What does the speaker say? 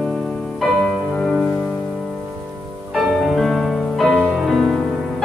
(no speech)